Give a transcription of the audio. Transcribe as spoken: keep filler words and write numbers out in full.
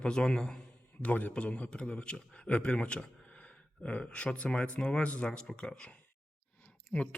Діапазона, двохдіапазонного передавача, е, приймача. Е, Що це мається на увазі, зараз покажу. От.